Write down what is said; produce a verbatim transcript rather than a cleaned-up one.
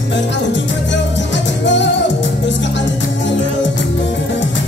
መርዓውቲ መፂኦም ተዓጂቦም እስከ ዓለና።